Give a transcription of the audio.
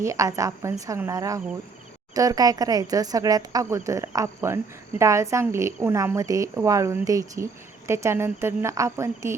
आज आपण सांगणार आहोत. तर काय करायचं, सगळ्यात अगोदर आपण डाळ चांगली उन्हामध्ये वाळून द्यायची. त्याच्यानंतर आपण ती.